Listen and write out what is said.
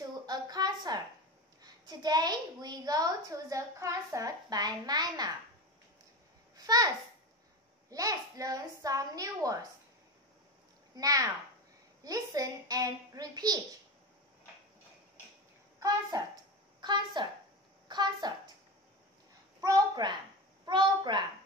To a concert. Today we go to the concert by my mom. First, let's learn some new words. Now, listen and repeat. Concert, concert, concert. Program, program.